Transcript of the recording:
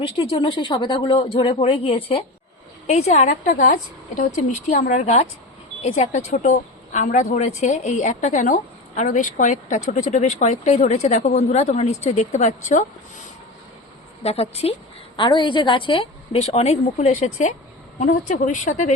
বৃষ্টির জন্য সেই সবেদাগুলো ঝরে পড়ে গিয়েছে। এই যে আর একটা গাছ, এটা হচ্ছে মিষ্টি আমড়ার গাছ। এই যে একটা ছোট আমড়া ধরেছে, এই একটা কেন আরো বেশ কয়েকটা ছোট ছোট বেশ কয়েকটাই ধরেছে। দেখো বন্ধুরা, তোমরা নিশ্চয়ই দেখতে পাচ্ছ, দেখাচ্ছি। আরো এই যে গাছে বেশ অনেক মুকুল এসেছে, মনে হচ্ছে ভবিষ্যতে।